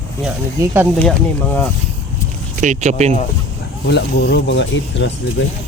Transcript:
Nya nigikan ba ni mga 8 kapin. Wala guro mga 8 ras ligay.